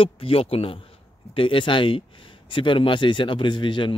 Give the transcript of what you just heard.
Yëpp yokku na te instant yi supermarché yi seen approvisionnement.